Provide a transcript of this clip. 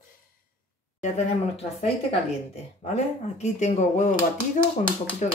Ya tenemos nuestro aceite caliente, ¿vale? Aquí tengo huevo batido con un poquito de